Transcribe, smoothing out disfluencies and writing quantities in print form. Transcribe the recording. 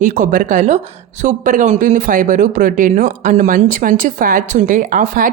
ఈ కొబ్బరికాయలో సూపర్గా ఉంటుంది. Fibre, protein and మంచి మంచి ఫ్యాట్స్ ఉంటాయి. ఆ ఫ్యాట్స్.